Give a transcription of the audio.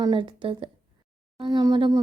എടുത്തത്. നമ്മുടെ.